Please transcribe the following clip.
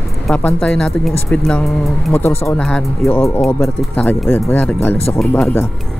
Papantayin natin yung speed ng motor sa unahan, i-overtake tayo. Ayan, kunyari galing sa kurbada.